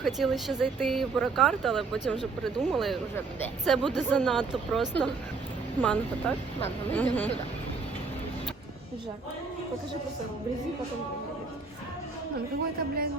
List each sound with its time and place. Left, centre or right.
0.0 s speech: centre